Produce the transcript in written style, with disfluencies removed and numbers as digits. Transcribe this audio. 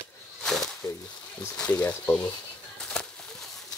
So I'll show you this big ass bubble.